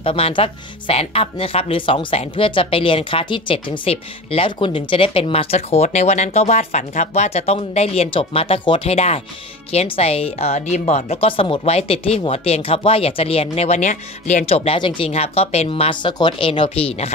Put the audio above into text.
ประมาณสักแสน up นะครับหรือ 200,000 เพื่อจะไปเรียนคลาสที่7ถึง10 แล้วคุณถึงจะได้เป็น master coach ในวันนั้นก็วาดฝันครับว่าจะต้องได้เรียนจบ master coach ให้ได้ เขียนใส่ dream board แล้วก็สมุดไว้ติดที่หัวเตียงครับว่าอยากจะเรียนในวันนี้เรียนจบแล้วจริงๆครับก็เป็น master coach NLP นะคะ